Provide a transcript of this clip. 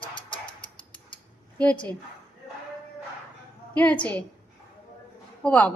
কি হয়েছে? কি হয়েছে? ও বাবা।